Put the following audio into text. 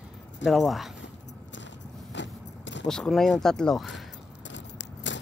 Dalawa. Tapos ko na yung tatlo.